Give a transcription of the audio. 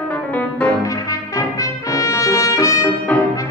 (no speech)